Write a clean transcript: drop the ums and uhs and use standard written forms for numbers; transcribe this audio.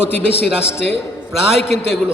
প্রতিবেশী রাষ্ট্রে প্রায় কিন্তু এগুলো।